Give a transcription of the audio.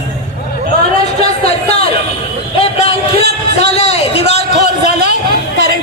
महाराष्ट्र सरकार हे बँकरप्ट झालंय, दिवाळखोर झालंय, कारण.